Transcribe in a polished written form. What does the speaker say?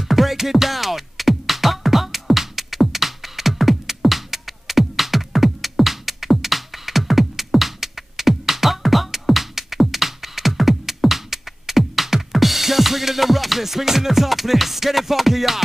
Break it down. Just swinging in the roughness, swinging in the toughness, getting funkier.